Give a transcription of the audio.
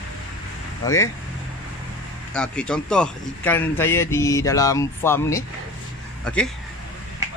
Okey. Okey, contoh ikan saya di dalam farm ni. Okey.